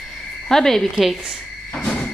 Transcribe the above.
Hi, baby cakes.